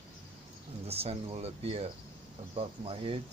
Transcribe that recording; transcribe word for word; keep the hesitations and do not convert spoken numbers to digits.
And the sun will appear above my head.